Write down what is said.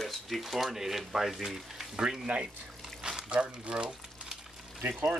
That's dechlorinated by the Green Knight Garden Grow dechlorinator.